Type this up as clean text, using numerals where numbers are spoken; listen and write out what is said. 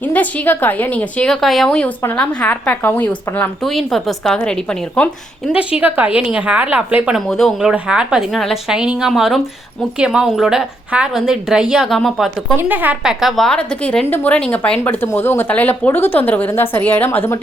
இந்த சீகக்காயை நீங்கள் சீகக்காயாகவும் யூஸ் பண்ணலாம், ஹேர் பேக்காகவும் யூஸ் பண்ணலாம். 2 இன் பர்பஸ்க்காக ரெடி பண்ணியிருக்கோம். இந்த சீகக்காயை நீங்கள் ஹேரில் அப்ளை பண்ணும்போது உங்களோட ஹேர் பார்த்தீங்கன்னா நல்லா ஷைனிங்காக மாறும். முக்கியமாக உங்களோட ஹேர் வந்து ட்ரை ஆகாமல் பார்த்துக்கும். இந்த ஹேர் பேக்கை வாரத்துக்கு 2 முறை நீங்கள் பயன்படுத்தும் போது உங்கள் தலையில் பொடுகு தொந்தரவு இருந்தால் சரியாயிடும். அது மட்டும்.